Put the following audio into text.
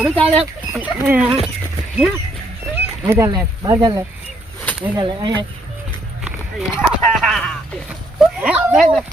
ચાલે. હે? અહીં ચાલે, બહાર ચાલે, અહીં ચાલે, અહીં. હે, બે.